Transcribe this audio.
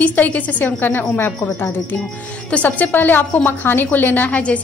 किस तरीके से सेवन करना है वो मैं आपको बता देती हूँ। तो सबसे पहले आपको मखाने को लेना है। जैसे